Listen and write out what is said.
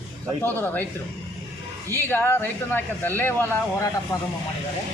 ಸತ್ತೋದ್ರು ರೈತರು. ಈಗ ರೈತ ನಾಯಕ ದಲ್ಲೇವಾಲ ಹೋರಾಟ ಪ್ರಾರಂಭ ಮಾಡಿದ್ದಾರೆ.